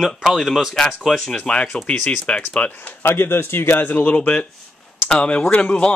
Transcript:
Probably the most asked question is my actual PC specs, but I'll give those to you guys in a little bit. And we're going to move on.